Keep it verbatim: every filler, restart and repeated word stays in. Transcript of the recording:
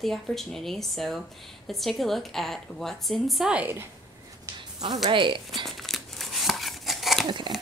The opportunity, so let's take a look at what's inside. All right. Okay.